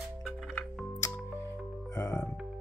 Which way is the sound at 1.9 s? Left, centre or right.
Left.